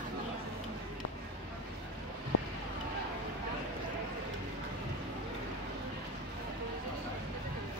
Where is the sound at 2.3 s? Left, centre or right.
Left.